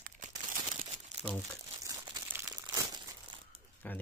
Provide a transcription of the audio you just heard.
Donc.